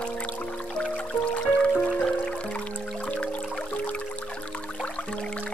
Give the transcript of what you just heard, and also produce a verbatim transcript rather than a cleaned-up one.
(no speech)